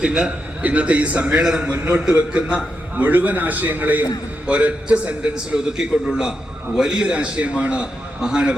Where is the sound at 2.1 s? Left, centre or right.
Centre.